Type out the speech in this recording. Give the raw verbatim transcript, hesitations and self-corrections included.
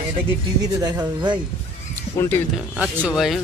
এটা কি টিভিতে দেখাবে ভাই? কোন টিভিতে? আচ্ছা ভাই।